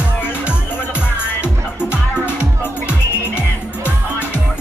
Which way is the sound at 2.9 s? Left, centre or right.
Right.